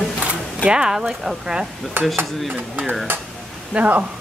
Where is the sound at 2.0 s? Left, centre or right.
Right.